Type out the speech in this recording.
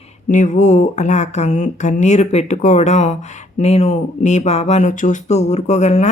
నువ్వు అలా కన్నీరు పెట్టుకోవడం నేను నీ బాబాను చూస్తూ ఊరుకోగలనా?